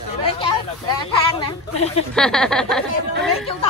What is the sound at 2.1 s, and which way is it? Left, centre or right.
Speech, centre.